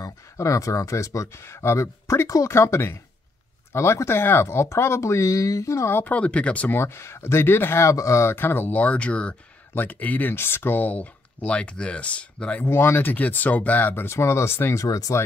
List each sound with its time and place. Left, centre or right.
0.0 s speech: left
5.9 s speech: centre
6.8 s speech: left